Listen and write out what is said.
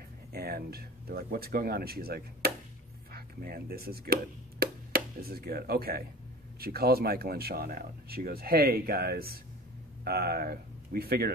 And they're like, what's going on? And she's like, fuck, man, this is good. This is good. Okay. She calls Michael and Sean out. She goes, hey, guys, we figured it